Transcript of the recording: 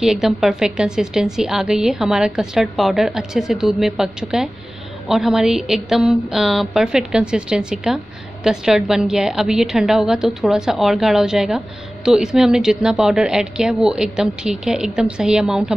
एकदम perfect consistency आ गई है। हमारा कस्टर्ड पाउडर अच्छे से दूध में पक चुका है और हमारी एकदम परफेक्ट कंसिस्टेंसी का कस्टर्ड बन गया है। अभी ये ठंडा होगा तो थोड़ा सा और गाढ़ा हो जाएगा। तो इसमें हमने जितना पाउडर ऐड किया है वो एकदम ठीक है, एकदम सही अमाउंट।